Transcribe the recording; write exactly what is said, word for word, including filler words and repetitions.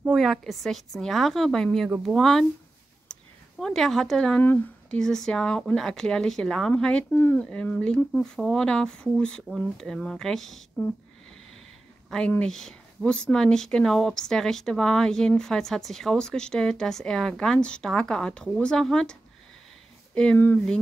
Mojak ist sechzehn Jahre, bei mir geboren und er hatte dann dieses Jahr unerklärliche Lahmheiten im linken Vorderfuß und im rechten. Eigentlich wussten wir nicht genau, ob's der rechte war. Jedenfalls hat sich herausgestellt, dass er ganz starke Arthrose hat im linken.